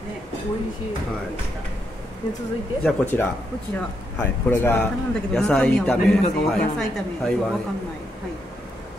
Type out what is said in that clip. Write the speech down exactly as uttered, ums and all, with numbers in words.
ね、美味しい。はい。で、続いて。じゃあこちら。こちら。はい、これが頼んだけど野菜炒め。中身ははい。野菜炒め。台湾。わかんない。はい。